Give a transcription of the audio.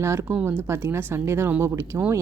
எல்லாருக்கும் வந்து பார்த்திங்கன்னா சண்டே தான் ரொம்ப பிடிக்கும்.